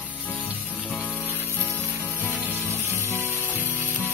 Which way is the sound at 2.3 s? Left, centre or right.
Right.